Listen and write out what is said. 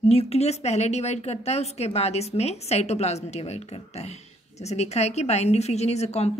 Nucleus पहले divide करता है, उसके बाद इसमें साइटोप्लाज्म डिवाइड करता है। जैसे लिखा है कि binary fission is.